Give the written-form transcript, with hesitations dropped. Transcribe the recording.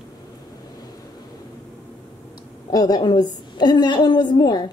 Oh, that one was, and that one was more.